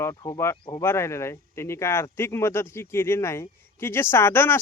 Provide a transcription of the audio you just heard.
Plot उभा उभा राहिलेला आहे. त्यांनी काय आर्थिक मदत ही केली नाही की जे साधन.